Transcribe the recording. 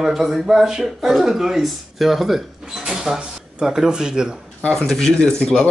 Vai fazer embaixo, faz os dois. Você vai fazer? Eu faço. Tá, cadê a frigideira? Ah, não tem frigideira, você tem que lavar.